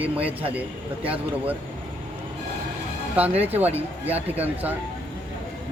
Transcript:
मयत झाले, तर त्याचबरोबर तांदळाची वाडी या ठिकाणचा.